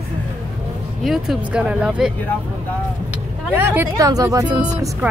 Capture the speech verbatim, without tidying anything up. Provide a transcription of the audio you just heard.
YouTube's gonna love it. Hit the thumbs up button, subscribe.